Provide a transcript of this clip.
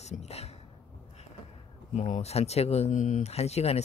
있습니다. 뭐 산책은 1시간에서